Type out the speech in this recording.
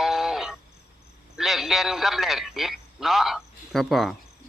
เลขเด่นกับเลขติดเนาะ ครับพ่อ